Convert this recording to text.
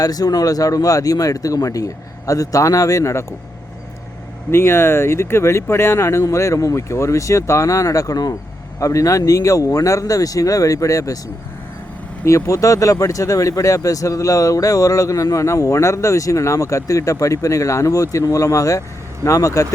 அரிசி உணவுகளை சாப்பிடும்போது அதிகமாக எடுத்துக்க மாட்டீங்க. அது தானாகவே நடக்கும். நீங்கள் இதுக்கு வெளிப்படையான அணுகுமுறை ரொம்ப முக்கியம். ஒரு விஷயம் தானாக நடக்கணும் அப்படின்னா நீங்கள் உணர்ந்த விஷயங்களை வெளிப்படையாக பேசணும். நீங்கள் புத்தகத்தில் படித்ததை வெளிப்படையாக பேசுகிறதுல கூட ஓரளவுக்கு நன்மை. ஆனால் உணர்ந்த விஷயங்கள், நாம் கற்றுக்கிட்ட படிப்பினைகள், அனுபவத்தின் மூலமாக நாம்.